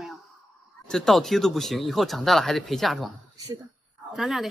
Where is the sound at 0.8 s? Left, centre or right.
Centre.